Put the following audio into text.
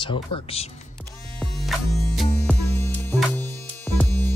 That's how it works.